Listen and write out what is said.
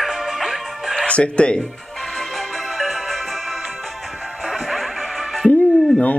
Acertei. Ih, não.